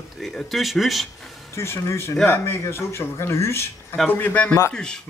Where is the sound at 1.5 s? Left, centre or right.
Left.